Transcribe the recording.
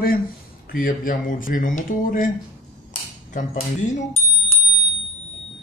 Qui abbiamo il freno motore, campanellino.